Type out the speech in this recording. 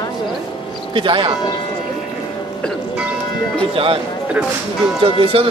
给家呀，给家，你给这个小子。